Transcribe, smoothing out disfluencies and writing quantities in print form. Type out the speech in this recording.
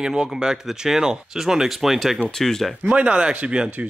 And welcome back to the channel. So I just wanted to explain Technical Tuesday. It might not actually be on Tuesday.